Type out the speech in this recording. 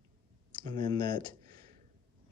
And then that